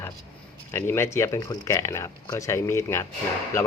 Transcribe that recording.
ครับ อันนี้แม่เจี๊ยบเป็นคนแกะนะครับ ก็ใช้มีดงัดนะระ